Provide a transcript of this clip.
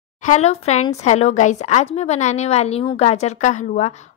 Hello friends, hello guys, आज मैं बनाने वाली हूँ गाजर का हलवा।